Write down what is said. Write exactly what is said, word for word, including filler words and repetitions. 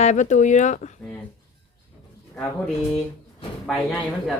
ลายประตูอยู่เนาะ แม่น ก็พอดี ใบใหญ่มันก็